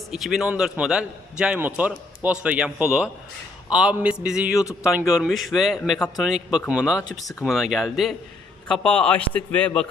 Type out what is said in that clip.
2014 model J motor Volkswagen Polo. Abimiz bizi YouTube'dan görmüş ve mekatronik bakımına, tüp sıkımına geldi. Kapağı açtık ve bakım